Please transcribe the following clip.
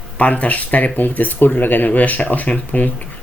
Pancerz 4 punkty, skór regeneruje jeszcze 8 punktów.